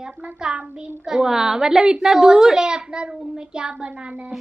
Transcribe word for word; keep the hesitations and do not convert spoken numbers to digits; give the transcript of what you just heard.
अपना काम भी कर। वाह, मतलब इतना दूर ले अपना रूम में क्या बनाना है।